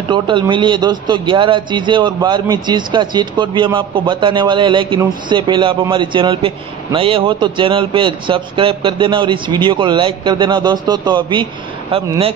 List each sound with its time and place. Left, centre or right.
0.1 s a man's voice: centre